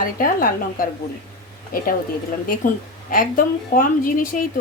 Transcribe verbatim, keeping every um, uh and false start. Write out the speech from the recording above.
আর এটা লাল লঙ্কার গুঁড়ি, এটাও দিয়ে দিলাম। দেখুন একদম কম জিনিসেই তো।